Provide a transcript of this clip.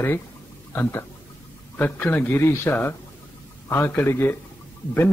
ಅಂತ. ತಕ್ಷಣ ಗಿರೀಶ ಆ ಕಡೆಗೆ ಬೆನ್ನ.